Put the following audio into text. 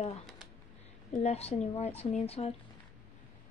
Your lefts and your rights on the inside.